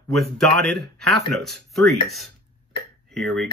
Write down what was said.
with dotted half notes, threes. Here we